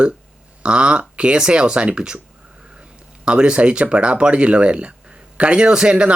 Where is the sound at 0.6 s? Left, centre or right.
Right.